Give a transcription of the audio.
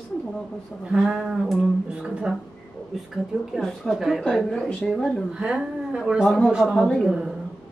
Ona koysak. Ha, onun üst kata. Üst kat yok ya artık Üst kat yok da galiba. öbür şey var ya onun. Ha, orası Balkon kapalı ya.